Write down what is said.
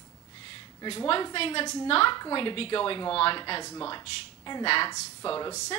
There's one thing that's not going to be going on as much, and that's photosynthesis.